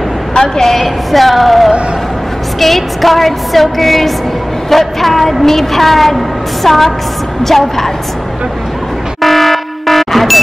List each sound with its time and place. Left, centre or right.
0.4 s a woman's voice: centre
0.7 s music: centre
7.4 s a woman's voice: centre
9.2 s air horn: centre